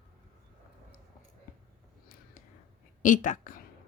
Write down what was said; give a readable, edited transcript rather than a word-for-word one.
I tak.